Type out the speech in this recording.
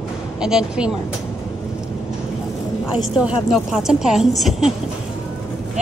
And then creamer. I still have no pots and pans.